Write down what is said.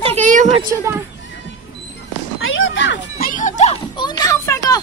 Che io faccio da... Aiuto! Aiuto! Un naufrago!